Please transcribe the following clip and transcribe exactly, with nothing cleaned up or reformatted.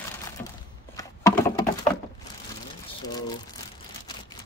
All right, so.